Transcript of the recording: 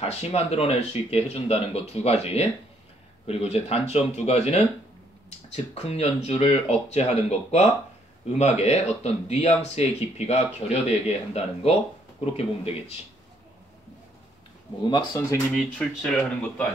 다시 만들어낼 수 있게 해준다는 것 두 가지. 그리고 이제 단점 두 가지는 즉흥 연주를 억제하는 것과 음악의 어떤 뉘앙스의 깊이가 결여되게 한다는 거, 그렇게 보면 되겠지. 뭐 음악 선생님이 출제를 하는 것도 아니고.